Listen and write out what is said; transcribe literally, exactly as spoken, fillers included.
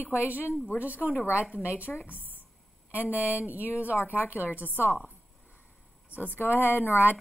Equation, we're just going to write the matrix and then use our calculator to solve. So let's go ahead and write.